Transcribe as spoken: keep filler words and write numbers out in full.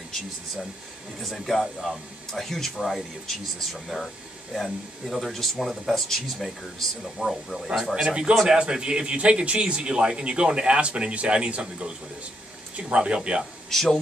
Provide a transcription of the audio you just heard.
Cheeses in, because they've got um, a huge variety of cheeses from there. And, you know, they're just one of the best cheesemakers in the world, really, as Right. And if far as I'm you go into concerned. Aspen, if you, if you take a cheese that you like and you go into Aspen and you say, I need something that goes with this, she can probably help you out. She'll